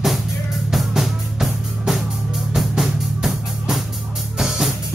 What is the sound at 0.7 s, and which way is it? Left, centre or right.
Music, centre.